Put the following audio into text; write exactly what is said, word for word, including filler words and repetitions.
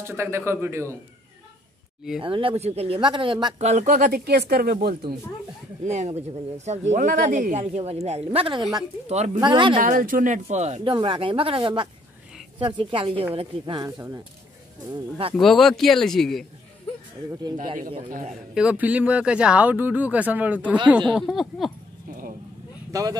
तक देखो वीडियो। हम नहीं कुछ के लिए बक रे बक। कल को कथी केस करबे बोल तू। नहीं हम कुछ के लिए सब चीज बोल ना दादी। क्या छै बड़ भए गेलै बक रे बक। तोर वीडियो हम डालल छो नेट पर। डोमरा कहीं बक रे बक। सब चीज क्या लीजिए वाला की कहां सब ने। गोगो किया ले छी गे? एगो फिल्म में कहै छै how do do कैसन बड़ू तू।